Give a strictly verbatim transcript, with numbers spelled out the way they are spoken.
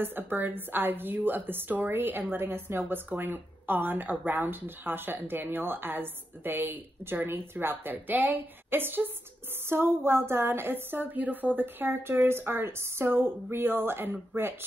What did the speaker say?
A bird's eye view of the story and letting us know what's going on around Natasha and Daniel as they journey throughout their day. It's just so well done. It's so beautiful. The characters are so real and rich.